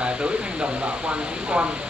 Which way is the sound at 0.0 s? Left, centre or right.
Right.